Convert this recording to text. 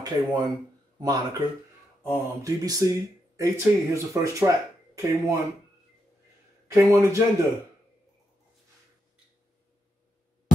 K1 moniker. DBC 18, here's the first track, K1 Agenda.